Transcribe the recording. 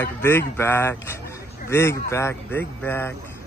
Big back, big back, big back.